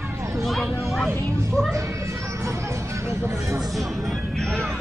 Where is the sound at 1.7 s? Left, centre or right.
Right.